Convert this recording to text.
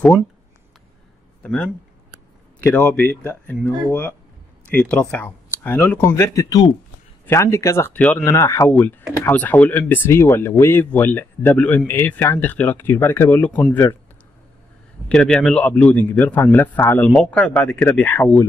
تليفون. تمام كده هو بيبدأ ان هو يترفع اهو. هنقول له convert to. في عندي كذا اختيار ان أنا احول، عاوز احول MP3 ولا WAV ولا WMA، في عندي اختيارات كتير. بعد كده بقول له convert، كده بيعمل له uploading، بيرفع الملف على الموقع، بعد كده بيحوله.